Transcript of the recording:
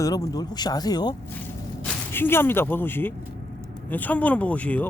여러분들 혹시 아세요? 신기합니다, 버섯이. 네, 처음 보는 버섯이에요.